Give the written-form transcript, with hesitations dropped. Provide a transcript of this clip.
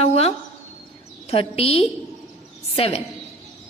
हुआ? 37।